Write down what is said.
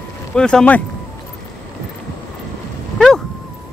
पुलसम्मै।